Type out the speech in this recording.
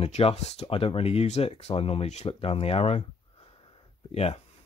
Adjust, I don't really use it because I normally just look down the arrow. But yeah.